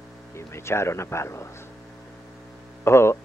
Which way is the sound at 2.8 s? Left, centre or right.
Left.